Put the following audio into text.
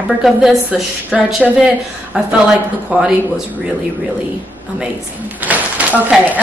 Fabric of this, the stretch of it, I felt like the quality was really, really amazing. Okay,